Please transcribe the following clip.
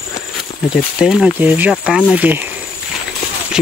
Nó chỉ té nó chỉ ra cá nó chỉ.